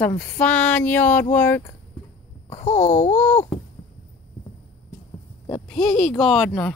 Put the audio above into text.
Some fine yard work. Cool. The piggy gardener.